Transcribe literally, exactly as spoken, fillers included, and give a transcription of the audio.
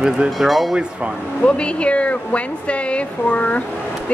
Visit. They're always fun. We'll be here Wednesday for the